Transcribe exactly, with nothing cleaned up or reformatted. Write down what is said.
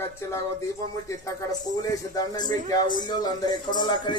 వచ్చేలాగా దీపం ముట్టి అక్కడ పువ్వులేసి దండం పెట్టి ఆ ఊళ్ళో అందరు ఎక్కడోళ్ళు అక్కడే.